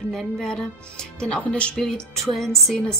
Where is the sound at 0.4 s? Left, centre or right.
Centre.